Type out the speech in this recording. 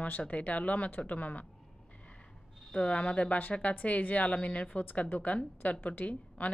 সাথে, এটা হলো আমার ছোট মামা। তো আমাদের বাসার কাছে এই যে আলামিনের ফুচকার দোকান, চটপটি। অনেক।